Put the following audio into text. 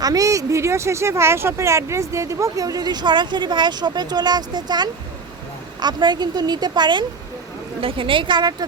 আমি ভিডিও শেষে ভাইয়ের শপের অ্যাড্রেস দিয়ে দিব, কেউ যদি সরাসরি ভাইয়ের শপে চলে আসতে চান আপনারা কিন্তু নিতে পারেন। দেখেন এই কালারটা।